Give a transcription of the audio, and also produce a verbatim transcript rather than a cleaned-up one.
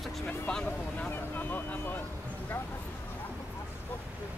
Ще ме фан в луната, ама, ама тогава.